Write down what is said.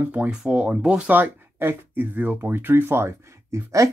1.4 on both sides, x is 0.35. If x